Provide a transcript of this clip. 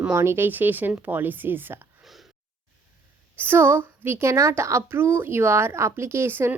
Monetisation policies. So we cannot approve your application.